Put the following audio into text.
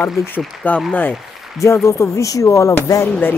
हार्दिक शुभकामनाएं। जी हाँ दोस्तों, wish you all a very very।